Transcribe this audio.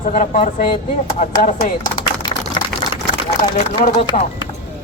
ಚಂದ್ರಪ್ಪ ಅವ್ರ ಸಹಿ ಐತಿ, ಅಜ್ಜಾರ ಸಹಿ ಐತಿ. ಯಾಕಂದ್ರೆ ಇಲ್ಲಿ ನೋಡ್ಬೋದು ನಾವು.